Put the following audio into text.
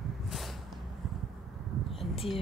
And here.